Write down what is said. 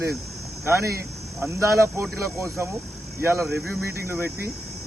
లేదు. కానీ అందాల పోటీల కోసము ఇవాళ రివ్యూ మీటింగ్లు పెట్టి.